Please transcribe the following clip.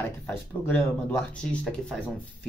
Que faz programa, do artista que faz um